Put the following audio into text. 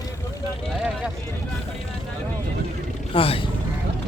હા.